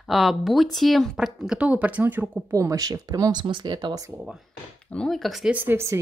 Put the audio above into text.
Будьте готовы протянуть руку помощи в прямом смысле этого слова. Ну и как следствие,